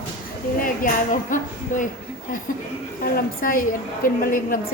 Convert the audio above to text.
ทีแรกยายบอกว่าเฮ้ย ถ้าลำไส้เป็นมะเร็งลำไส้